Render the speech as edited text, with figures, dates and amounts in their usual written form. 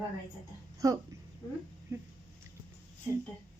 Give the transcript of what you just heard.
बघायचं आता. हो. हं? चल तर.